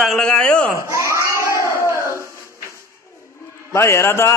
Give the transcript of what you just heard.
भाग लगायो। ल हेर त।